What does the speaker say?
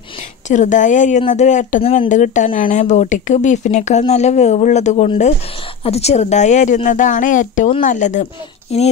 ചെറുതായി അരിയുന്നത് പെട്ടെന്ന് വെന്ത് കിട്ടാനാണ്. ബോട്ടിക്ക് ബീഫിനേക്കാൾ നല്ല വേവുള്ളത് കൊണ്ട് അത് ചെറുതായി അരിയുന്നതാണ് ഏറ്റവും നല്ലത്. ഇനി.